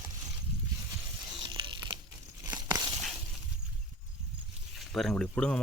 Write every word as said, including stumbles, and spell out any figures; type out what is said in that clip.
பாருங்க, இப்படி பிடுங்க.